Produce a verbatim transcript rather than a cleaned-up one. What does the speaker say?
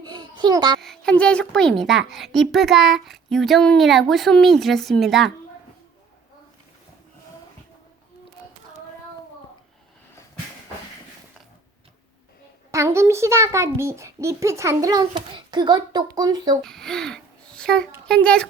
생각. 현재 속보입니다. 리프가 요정이라고 소문이 들었습니다. 방금 시다가 미, 리프 잠들어서 그것도 꿈속. 현, 현재.